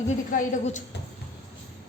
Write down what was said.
గిడికి రా, ఈడ కూర్చో.